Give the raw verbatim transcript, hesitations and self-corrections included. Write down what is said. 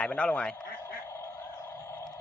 Bên đó luôn rồi.